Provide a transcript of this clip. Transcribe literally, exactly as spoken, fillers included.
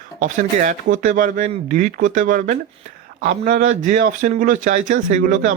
অপশানকে add করতে পারবেন, delete করতে পারবেন। আপনারা যে অপশানগুলো চাইছেন সেগুলোকে।